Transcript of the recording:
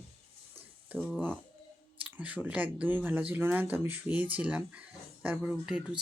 তো শরীরটা একদমই ভালো ছিল না, তো আমি শুয়েই ছিলাম। তারপরে উঠে একটু।